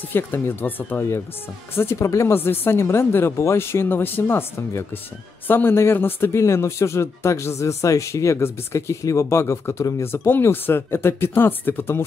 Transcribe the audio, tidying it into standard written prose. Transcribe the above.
Эффектами из 20-го Вегаса. Кстати, проблема с зависанием рендера была еще и на 18-м Вегасе. Самый, наверное, стабильный, но все же также зависающий Вегас без каких-либо багов, который мне запомнился, это 15-й, потому